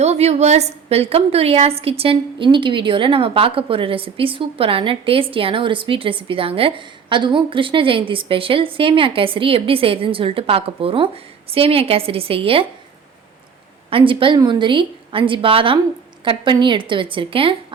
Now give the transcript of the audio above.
Hello viewers, welcome to Riya's kitchen. இன்றைக்கி வீடியோவில் நம்ம பார்க்க போகிற ரெசிபி சூப்பரான டேஸ்டியான ஒரு ஸ்வீட் ரெசிபி தாங்க. அதுவும் கிருஷ்ண ஜெயந்தி ஸ்பெஷல் சேமியா கேசரி எப்படி செய்யுதுன்னு சொல்லிட்டு பார்க்க போகிறோம். சேமியா கேசரி செய்ய 5 பல் முந்திரி, 5 பாதாம் கட் பண்ணி எடுத்து வச்சுருக்கேன்.